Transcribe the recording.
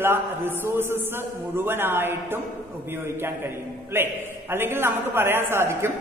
Resources മുഴുവനായിട്ടും ഉപയോഗിക്കാൻ കഴിയുന്നു, അല്ലെ? അല്ലെങ്കിൽ നമുക്ക് പറയാൻ സാധിക്കും.